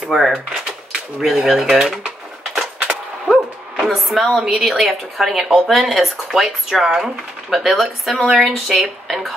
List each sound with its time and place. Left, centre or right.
0.1 s speech: centre
2.9 s a sound: centre
3.8 s speech: centre